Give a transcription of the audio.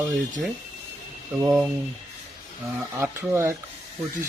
হয়েছে এবং 18/1/25।